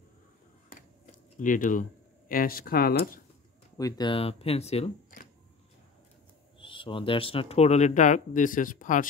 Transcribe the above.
Little ash color with the pencil. So that's not totally dark. This is partial.